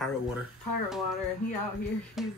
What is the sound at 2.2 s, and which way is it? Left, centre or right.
Speech, centre.